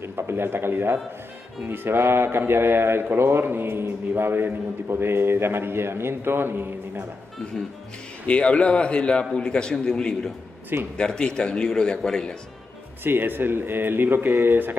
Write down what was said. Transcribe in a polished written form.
En papel de alta calidad, ni se va a cambiar el color, ni va a haber ningún tipo de amarilleamiento, ni nada. Hablabas de la publicación de un libro, sí, de artistas, de un libro de acuarelas. Sí, es el libro que sacaron.